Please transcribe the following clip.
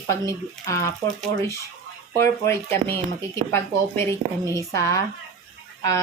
Corporate kami, makikipag-cooperate kami sa